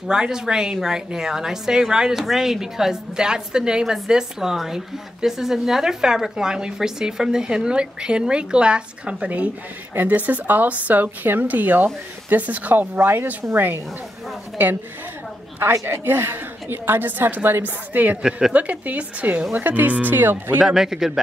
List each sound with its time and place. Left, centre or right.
0.1 s a woman's voice: centre; by 13.0 s right
13.0 s a woman's voice: right
15.9 s a woman's voice: right
20.6 s a woman's voice: centre